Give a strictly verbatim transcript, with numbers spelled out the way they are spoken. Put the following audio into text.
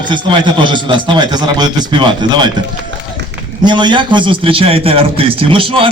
Ставайте теж сюди, ставайте, зараз будете співати, давайте. Ні, ну як ви зустрічаєте артистів? Ну що?